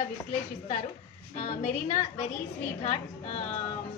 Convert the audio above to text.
విశ్లేషిస్తారు. Marina very sweet heart.